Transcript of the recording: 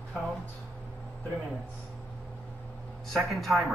Count 3 minutes. Second timer.